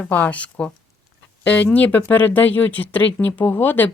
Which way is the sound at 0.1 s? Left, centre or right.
Left.